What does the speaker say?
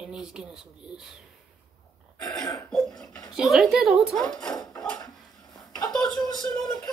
And he's getting some juice. She was right there the whole time. I thought you were sitting on the